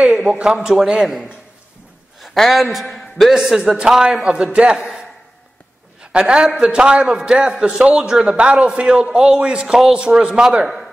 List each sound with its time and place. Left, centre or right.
0.0 s a man's voice: centre
2.1 s a man's voice: centre
4.7 s speech: centre
6.1 s a man's voice: centre